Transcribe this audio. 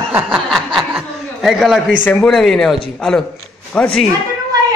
Eccola qui, sei in buone vene oggi. Allora, così.